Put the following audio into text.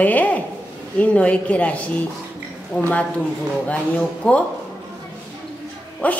Ino ekelashi omatumbulo ganyoko.